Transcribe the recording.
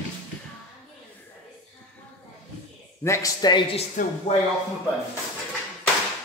Next stage is to weigh off my buns.